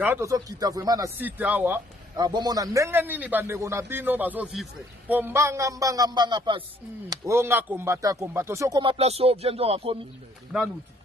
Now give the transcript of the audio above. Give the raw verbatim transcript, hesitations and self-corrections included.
Yango tozokita vraiment na site awa, bomona ndenge nini bandeko na bino bazovivre, po mbanga mbanga mbanga pasi oyo nga kombata kombata osi okoma place oyo bien nzoka akomi nanu te.